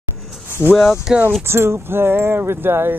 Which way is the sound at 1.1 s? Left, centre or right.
Centre.